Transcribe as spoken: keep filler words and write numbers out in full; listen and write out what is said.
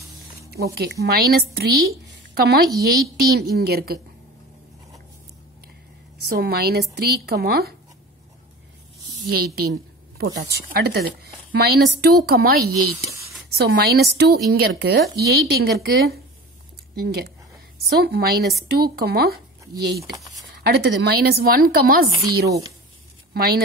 Okay, minus three comma eighteen இங்க இருக்கு. So minus three comma eighteen போட்டாச்சு. அடுத்தது minus two comma eight. So minus two இங்க இருக்கு, எயிட் எங்க இருக்கு? இங்க. So minus two comma eight. அடுத்தது minus one comma zero. Minus.